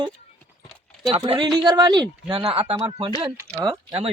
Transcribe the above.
તે ચોરી નહીં કરવાની ને? ના ના, આ તમારો ફોન છે ને. હા. એમાં.